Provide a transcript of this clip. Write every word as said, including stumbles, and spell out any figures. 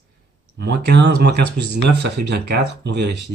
Moins quinze, moins quinze plus dix-neuf, ça fait bien quatre, on vérifie.